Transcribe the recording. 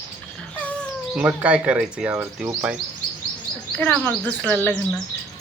मग काय करायचं यावरती उपाय? करा मग दुसरं लग्न.